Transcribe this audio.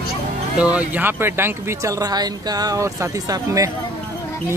तो यहाँ पे डंक भी चल रहा है इनका और साथ ही साथ में।